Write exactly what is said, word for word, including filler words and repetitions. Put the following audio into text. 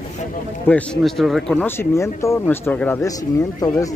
Pues nuestro reconocimiento, nuestro agradecimiento desde